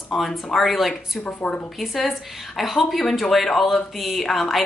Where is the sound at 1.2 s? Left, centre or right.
Left.